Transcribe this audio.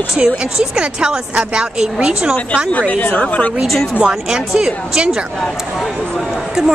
2, and she's going to tell us about a regional fundraiser for Regions 1 and 2. Ginger. Good morning.